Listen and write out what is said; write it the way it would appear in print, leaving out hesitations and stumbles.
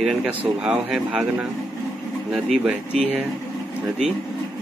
हिरन का स्वभाव है भागना। नदी बहती है, नदी।